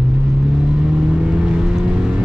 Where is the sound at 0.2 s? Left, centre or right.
Centre.